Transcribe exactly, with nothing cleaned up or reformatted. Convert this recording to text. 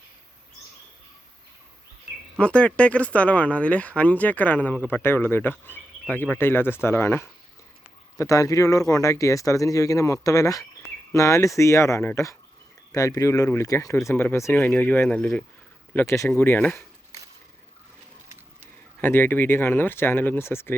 മൊത്തം എട്ടേക്കർ സ്ഥലമാണ്. അതിൽ അഞ്ചേക്കറാണ് നമുക്ക് പട്ടയമുള്ളത് കേട്ടോ. ബാക്കി പട്ടയമില്ലാത്ത സ്ഥലമാണ്. ഇപ്പോൾ താല്പര്യമുള്ളവർ കോൺടാക്ട് ചെയ്യുക. സ്ഥലത്തിന് ചോദിക്കുന്ന മൊത്ത വില നാല് സി ആർ ആണ് കേട്ടോ. താല്പര്യമുള്ളവർ വിളിക്കുക. ടൂറിസം പർപ്പസിനും അനുയോജ്യമായ നല്ലൊരു ലൊക്കേഷൻ കൂടിയാണ്. ആദ്യമായിട്ട് വീഡിയോ കാണുന്നവർ ചാനലൊന്ന് സബ്സ്ക്രൈബ്.